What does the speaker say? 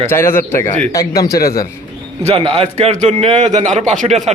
4000 টাকা। জি। একদম 4000। যান, আজকের জন্য যান আরো 500 টাকা।